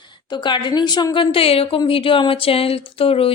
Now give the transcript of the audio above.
তো গার্ডেনিং সংক্রান্ত এরকম ভিডিও আমার চ্যানেল তো রোজ।